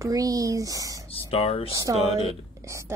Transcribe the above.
Breeze. Star-studded.